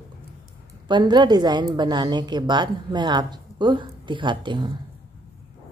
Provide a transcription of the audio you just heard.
15 design बनाने के बाद मैं आपको दिखाती हूँ।